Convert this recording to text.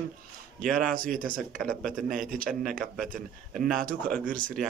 የራሱ የተሰቀለበትና የተጨነቀበትን እናቱ ከእግር ስር።